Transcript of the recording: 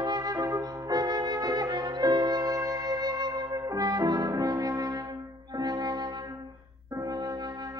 (no speech)